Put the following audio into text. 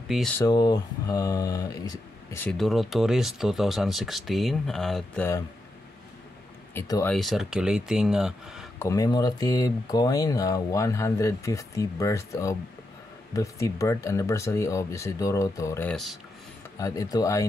Piso Isidoro Torres 2016 at ito ay circulating commemorative coin, 150 birth anniversary of Isidoro Torres. At ito ay